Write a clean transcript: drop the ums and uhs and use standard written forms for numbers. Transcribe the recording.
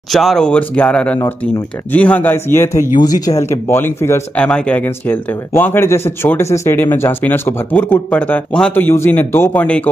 4 overs 11 run और 3 wicket. जी हाँ guys, ये थे यूजी चहल के bowling figures MI के अगेंस्ट खेलते हुए। वानखेड़े जैसे छोटे से स्टेडियम में जहां स्पिनर्स को भरपूर कूट पड़ता है, वहां तो यूजी ने 2.1